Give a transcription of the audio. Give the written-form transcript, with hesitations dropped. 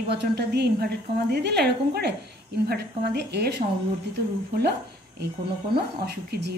বচনটা দিয়ে inverted comma দিয়ে দিলে, এরকম করে ইনভার্টেড কমা দিয়ে এর সমবিবর্তিত রূপ হলো এই কোনো কোনো অসুখী জীব।